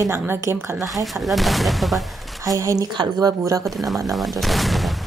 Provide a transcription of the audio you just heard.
Nang·na game kal·na hai kal·a kal·atoba hai hai ine kal·gipa burakode na·a man·a man·jawa.